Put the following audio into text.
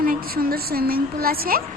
একটি সুন্দর swimming pool আছে।